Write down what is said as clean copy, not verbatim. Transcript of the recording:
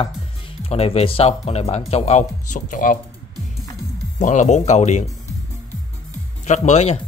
Con này về sau, con này bản châu Âu, xuất châu Âu. Vẫn là 4 cầu điện. Rất mới nha.